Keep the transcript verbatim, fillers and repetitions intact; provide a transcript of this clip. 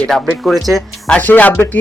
Update করেছে। আর সেই আপডেটটি।